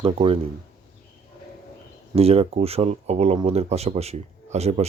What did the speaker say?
করে নিন। নিজেরা কৌশল অবলম্বনের পাশাপাশি আশেপাশে।